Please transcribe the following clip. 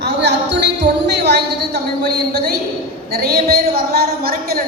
ஆகவே அத்துணை தொன்மை வாய்ந்தது தமிழ் மொழி என்பதை நிறைய பேர் வரலாறு மறைக்க.